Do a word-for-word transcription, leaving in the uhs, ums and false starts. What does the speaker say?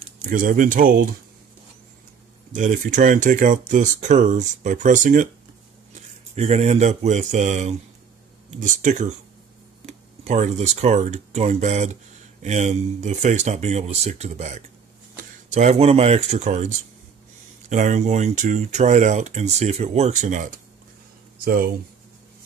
Because I've been told that if you try and take out this curve by pressing it, you're gonna end up with, uh, the sticker part of this card going bad and the face not being able to stick to the back. So I have one of my extra cards, and I'm going to try it out and see if it works or not. So